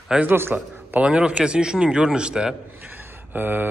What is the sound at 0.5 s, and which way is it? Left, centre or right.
Speech, centre.